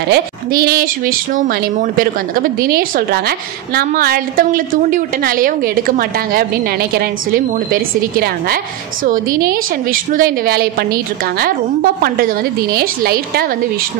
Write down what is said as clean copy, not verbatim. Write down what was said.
தினேஷ், விஷ்ணு, மணி 3 பேருக்கு வந்ததுக்கப்புறம் தினேஷ் சொல்கிறாங்க, நம்ம அடுத்தவங்களை தூண்டி விட்டனாலேயே அவங்க எடுக்க மாட்டாங்க அப்படின்னு நினைக்கிறேன்னு சொல்லி 3 பேர் சிரிக்கிறாங்க. ஸோ தினேஷ் அண்ட் விஷ்ணு தான் இந்த வேலையை பண்ணிட்டு இருக்காங்க. ரொம்ப பண்ணுறது வந்து தினேஷ், லைட்டாக வந்து விஷ்ணு.